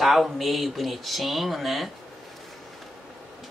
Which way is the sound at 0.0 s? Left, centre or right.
Centre.